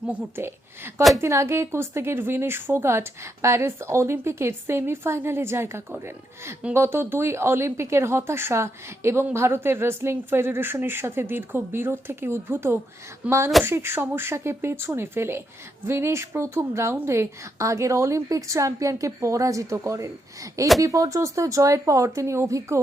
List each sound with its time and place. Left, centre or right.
0.3 s a woman's voice: right
13.2 s speech: centre
13.7 s a woman's voice: right